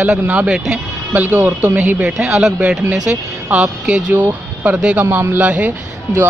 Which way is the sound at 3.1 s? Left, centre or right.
Right.